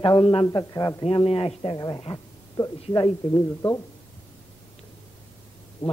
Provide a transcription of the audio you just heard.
た女のとこから手紙が来たから、はっと開いてみると、お前。